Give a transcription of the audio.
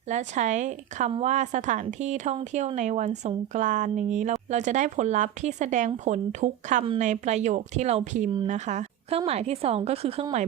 และใช้คำว่าสถานที่ท่องเที่ยวในวันสงกรานต์อย่างนี้เราจะได้ผลลัพธ์ที่แสดงผลทุกคำในประโยคที่เราพิมพ์นะคะ เครื่องหมายที่ 2 ก็คือเครื่องหมาย